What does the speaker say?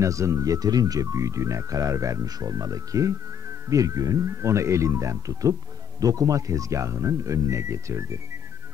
Naz'ın yeterince büyüdüğüne karar vermiş olmalı ki, bir gün onu elinden tutup dokuma tezgahının önüne getirdi.